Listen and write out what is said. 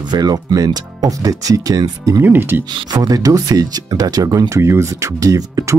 Development of the chicken's immunity. For the dosage that you're going to use to give to